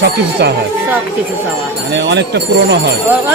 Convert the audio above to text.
সব কিছু চাওয়া হয়, সব কিছু চাওয়া। মানে অনেকটা পুরনো হয়।